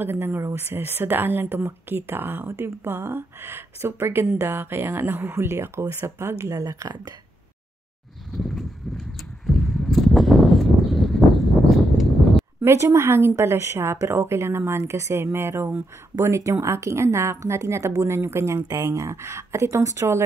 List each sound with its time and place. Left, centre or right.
0.0 s speech: right
6.6 s speech: right
8.4 s a sound: centre
12.6 s a woman's voice: right